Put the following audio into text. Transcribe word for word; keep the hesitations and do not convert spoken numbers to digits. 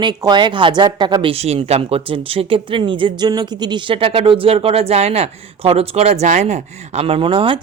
কয়েক হাজার টাকা বেশি ইনকাম করছেন। সেক্ষেত্রে নিজের জন্য কি তিরিশটা টাকা রোজগার করা যায় না, খরচ করা যায় না? আমার মনে হয়।